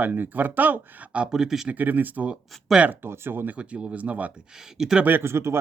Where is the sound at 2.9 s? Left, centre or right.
Right.